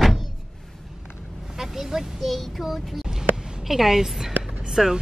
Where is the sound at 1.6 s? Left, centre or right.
Centre.